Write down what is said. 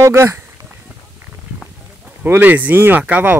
Rolezinho, a cavalgada.